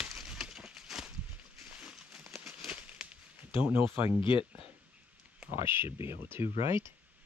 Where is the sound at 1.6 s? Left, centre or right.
Right.